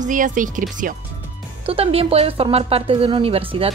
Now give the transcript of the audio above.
Días de inscripción. Tú también puedes formar parte de una universidad.